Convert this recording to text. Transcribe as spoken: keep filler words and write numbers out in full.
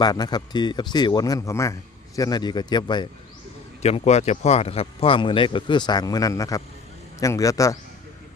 บาทนะครับที่ FC โอนเงินเข้ามาเซียนนาดีก็เก็บไว้ จนกว่าจะพ่อนะครับพ่อมือใดก็คือสร้างมือนั้นนะครับ ยังเหลือแต่